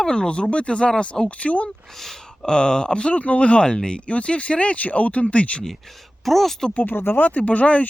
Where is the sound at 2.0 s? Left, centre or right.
Centre.